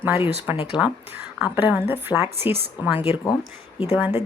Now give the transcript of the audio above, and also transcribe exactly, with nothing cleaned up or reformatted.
மாதிரி யூஸ் பண்ணிக்கலாம். அப்புறம் வந்து ஃப்ளாக் சீட்ஸ் வாங்கியிருக்கோம். இது வந்து.